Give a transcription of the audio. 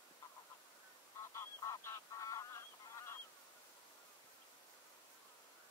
(no speech)